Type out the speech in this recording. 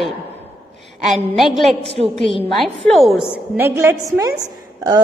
And neglects to clean my floors. Neglects means